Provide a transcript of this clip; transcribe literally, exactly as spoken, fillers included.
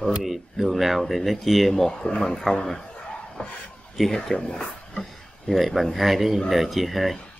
Bởi vì đường nào thì nó chia một cũng bằng không mà, chia hết cho một. Như vậy bằng hai đế n chia hai.